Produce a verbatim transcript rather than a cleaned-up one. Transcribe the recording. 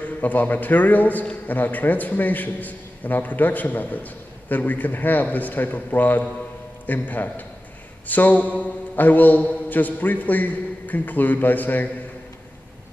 Of our materials and our transformations and our production methods that we can have this type of broad impact. So I will just briefly conclude by saying